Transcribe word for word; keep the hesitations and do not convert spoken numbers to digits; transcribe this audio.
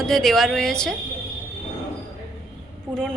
মধ্যে দেওয়া রয়েছে পুরো।